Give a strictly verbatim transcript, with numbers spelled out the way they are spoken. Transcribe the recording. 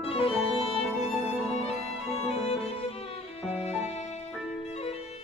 (no speech)